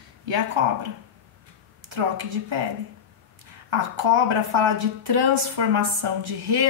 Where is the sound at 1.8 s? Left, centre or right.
Right.